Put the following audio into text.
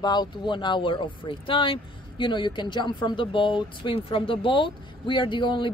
About 1 hour of free time. You know, you can jump from the boat, swim from the boat. We are the only